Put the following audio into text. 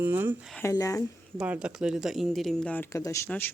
Helen bardakları da indirimde arkadaşlar.